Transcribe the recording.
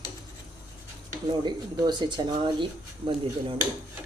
ನೋಡಿ, ದೋಸೆ ಚೆನ್ನಾಗಿ ಬಂದಿದೆ ನೋಡಿ.